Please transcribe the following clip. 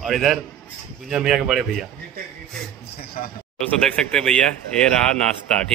और इधर गुंजन भैया के बड़े भैया। दोस्तों देख सकते हैं भैया ये रहा नाश्ता, ठीक।